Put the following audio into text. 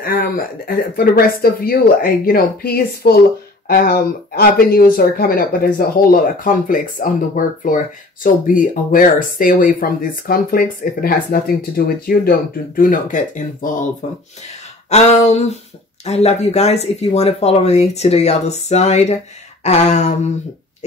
For the rest of you, peaceful avenues are coming up, but there's a whole lot of conflicts on the work floor. So be aware, stay away from these conflicts. If it has nothing to do with you, do not get involved. I love you guys. If you want to follow me to the other side,